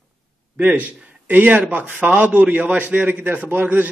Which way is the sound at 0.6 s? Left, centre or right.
Right.